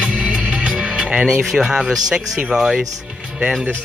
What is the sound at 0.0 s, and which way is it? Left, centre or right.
Music, right.